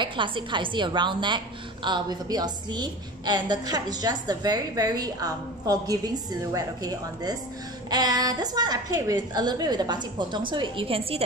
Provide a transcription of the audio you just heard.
Classic cut, you see a round neck with a bit of sleeve, and the cut is just the very, very forgiving silhouette, okay, on this. And this one I played with a little bit with the batik potong, so you can see that